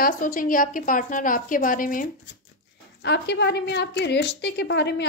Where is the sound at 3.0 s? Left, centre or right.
Left.